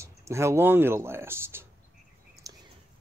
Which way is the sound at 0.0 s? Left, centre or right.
Centre.